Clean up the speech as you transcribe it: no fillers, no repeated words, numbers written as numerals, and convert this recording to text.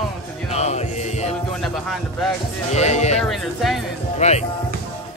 'Cause, you know, Oh, yeah. He was doing that behind the back shit. So it was very entertaining. Right.